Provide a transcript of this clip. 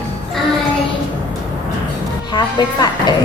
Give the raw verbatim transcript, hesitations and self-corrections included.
I Have breakfast.